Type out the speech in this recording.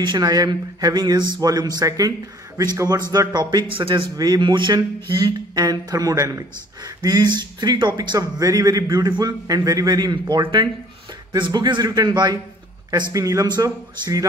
I am having is volume 2nd, which covers the topics such as wave motion, heat and thermodynamics. These three topics are very, very beautiful and very, very important. This book is written by SP Neelam sir, Sri.